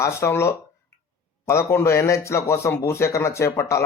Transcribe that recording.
రాష్ట్రంలో 11 ఎన్హెచ్ల కోసం భూసేకరణ చేపట్టాలి.